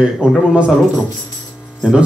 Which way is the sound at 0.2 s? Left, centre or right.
Right.